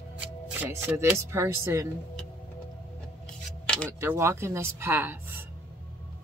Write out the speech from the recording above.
Okay, so this person, look, they're walking this path.